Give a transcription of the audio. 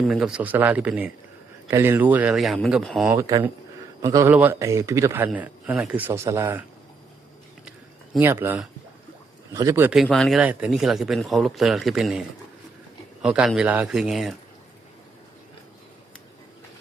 เหมือนกับศาลาที่เป็นเนี่ย การเรียนรู้อะไรหลายอย่างเหมือนกับหอการมันก็เรียกว่าไอ้พิพิธภัณฑ์เนี่ยนั่นแหละคือศาลา เงียบเหรอ เขาจะเปิดเพลงฟังนี่ก็ได้ แต่นี่คือเราจะเป็นความรบเตือนที่เป็นเนี่ย เพราะการเวลาคือไง